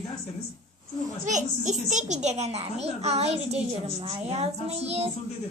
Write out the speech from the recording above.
Giderseniz Ve istek video göndermeyi, ayrıca yorumlar yazmayı.